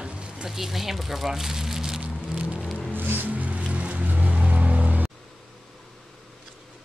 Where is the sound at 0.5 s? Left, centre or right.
Centre.